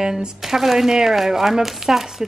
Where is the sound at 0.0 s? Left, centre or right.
Centre.